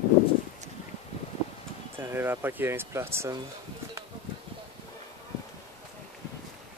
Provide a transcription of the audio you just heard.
Den här lilla parkeringsplatsen.